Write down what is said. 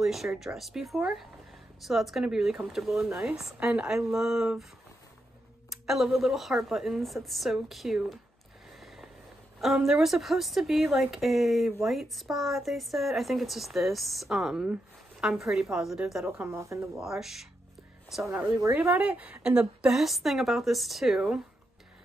Sure dress before, so that's gonna be really comfortable and nice. And I love the little heart buttons. That's so cute. There was supposed to be like a white spot, they said. I think it's just this. I'm pretty positive that'll come off in the wash, so I'm not really worried about it. And the best thing about this too,